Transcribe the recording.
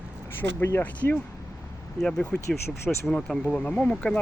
Що би я хотів, я би хотів, щоб щось воно там було на моєму каналі.